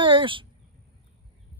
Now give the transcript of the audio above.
Peace.